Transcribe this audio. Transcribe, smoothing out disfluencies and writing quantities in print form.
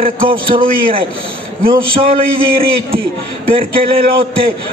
Costruire non solo i diritti, perché le lotte